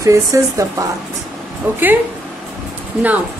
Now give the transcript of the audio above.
Traces the path. Okay. Now,